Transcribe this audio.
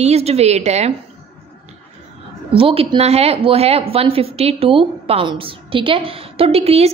Wait है वो कितना है, वो है 152 पाउंड्स, ठीक है। तो डिक्रीज।